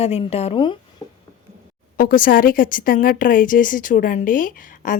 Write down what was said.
తింటారు. ఒకసారి ఖచ్చితంగా ట్రై చేసి చూడండి.